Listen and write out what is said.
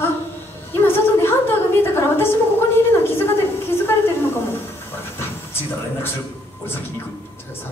あ、今外にハンターが見えたから、私もここにいるの気づかれてるのかも。分かった、着いたら連絡する。俺先に行く。